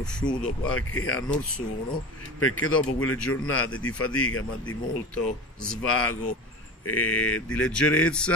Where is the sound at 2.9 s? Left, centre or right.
Left.